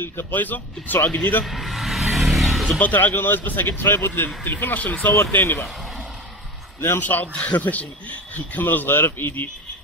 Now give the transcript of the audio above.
كانت بايظة، جبت سرعة جديدة، ظبطت العجلة ناقص، بس هجيب tripod للتليفون عشان نصور تاني بقى، لأن أنا مش هقعد ماشي الكاميرا صغيرة في ايدي.